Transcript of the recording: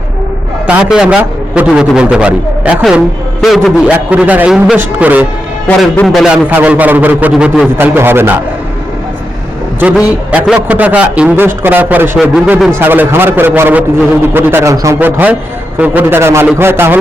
তাহাকে আমরা কোটিপতি বলতে পারি। এখন কেউ যদি 1 কোটি টাকা ইনভেস্ট করে পরের দিন বলে আমি ছাগল পালন করে কোটিপতি হয়েছি, তাহলে তো হবে না। যদি 1 লক্ষ টাকা ইনভেস্ট করার পরে সে দীর্ঘদিন ছাগলের খামার করে পরবর্তীতে যদি কোটি টাকার সম্পদ হয়, কোটি টাকার মালিক হয়, তাহলে।